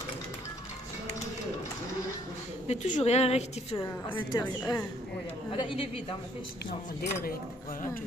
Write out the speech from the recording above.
Mais toujours il y a un réactif à l'intérieur. هذا il est vide, ما فيهش. Direct, voilà.